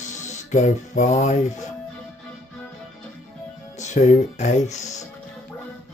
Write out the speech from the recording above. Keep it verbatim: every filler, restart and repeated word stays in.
Go five, two ace.